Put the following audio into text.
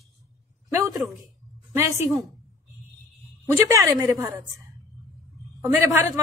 मैं उतरूंगी, मैं ऐसी हूं। मुझे प्यार है मेरे भारत से और मेरे भारत।